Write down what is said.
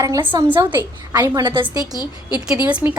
सारंगला समजवते आणि म्हणत असते की इतके दिवस मी.